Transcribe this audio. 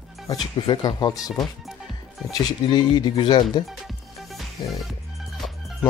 Açık büfe kahvaltısı var. Çeşitliliği iyiydi, güzeldi.